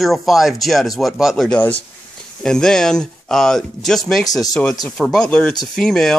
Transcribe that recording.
005 jet is what Buttler does. And then just makes this. So it's for Buttler, it's a female.